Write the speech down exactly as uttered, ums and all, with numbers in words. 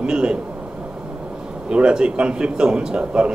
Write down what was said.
मिल्दैन। एउटा चाहिँ कन्फ्लिक्ट त हुन्छ कर्म।